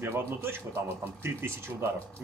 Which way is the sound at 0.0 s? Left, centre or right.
Right.